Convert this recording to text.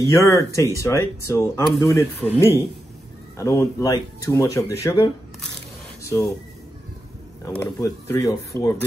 Your taste, right? So I'm doing it for me. I don't like too much of the sugar. So I'm gonna put 3 or 4 of